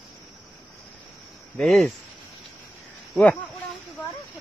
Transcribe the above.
देखेस्? वाह।